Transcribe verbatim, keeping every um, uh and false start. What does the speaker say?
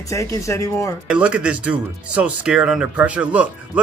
Take this anymore. Hey, look at this dude. So scared under pressure. Look, look.